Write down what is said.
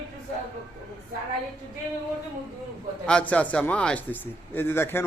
আচ্ছা আচ্ছা মা, আসতেছি। এই যে দেখেন।